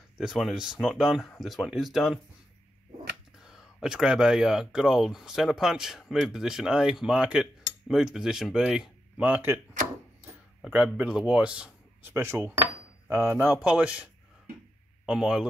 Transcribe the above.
This one is not done. This one is done. Let's grab a good old center punch, move position A, mark it, move position B, mark it. I grab a bit of the Weiss special nail polish on my